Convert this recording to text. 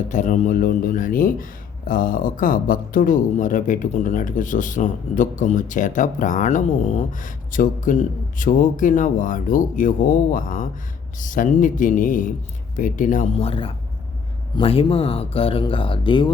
తరములుండునని ఒక భక్తుడు మొరపెట్టుకుంటున్నట్టుగా చూస్తున్నాం. దుఃఖము చేత ప్రాణము చోకినవాడు యెహోవా సన్నిధిని పెట్టిన మొర్ర. మహిమ ఆకారంగా దేవుని.